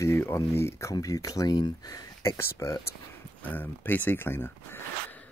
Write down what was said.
On the CompuClean Expert PC cleaner.